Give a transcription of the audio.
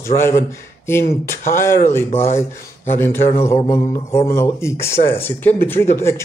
Driven entirely by an internal hormonal excess. It can be triggered.